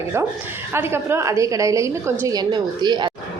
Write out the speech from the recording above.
அதுக்கப்புறம் அதே கடாயில் இன்னும் கொஞ்சம் எண்ணெய் ஊற்றி.